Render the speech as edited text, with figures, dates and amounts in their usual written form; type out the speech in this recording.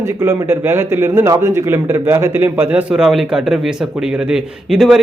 Kilometre வேகத்திலிருந்து 45 kilometre வேகத்திலையும் பார்த்தீங்கன்னா சூறாவளி காற்று வீசக்கூடியது. இதுவரை.